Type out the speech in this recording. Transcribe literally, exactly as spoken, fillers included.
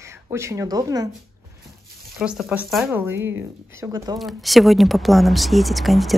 Очень удобно. Просто поставил, и все готово. Сегодня по планам съездить в кондитерскую.